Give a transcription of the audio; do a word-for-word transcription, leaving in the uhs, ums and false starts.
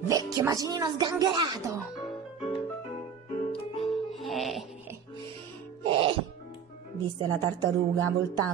Vecchio macinino sgangherato! Eh, eh, disse la tartaruga voltando.